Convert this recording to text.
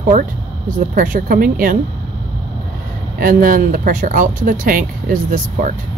Port is the pressure coming in, and then the pressure out to the tank is this port.